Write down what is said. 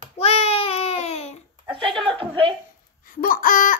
Ouais. Essaye de me trouver. Bon,